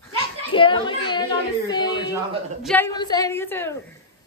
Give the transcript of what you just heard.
Kim again on the scene. Jay, you want to say hey to YouTube?